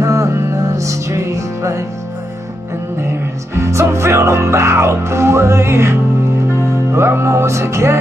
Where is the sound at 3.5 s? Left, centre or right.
Right.